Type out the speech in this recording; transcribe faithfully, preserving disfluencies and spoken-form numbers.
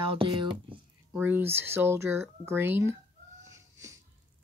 I'll do Ruse Soldier green.